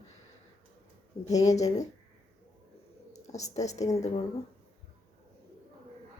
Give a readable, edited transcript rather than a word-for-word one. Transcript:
ভেঙে যাবে। আস্তে আস্তে কিন্তু করবো।